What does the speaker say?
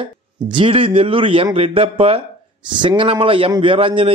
GD Nellore N Reddappa, Singanamala M.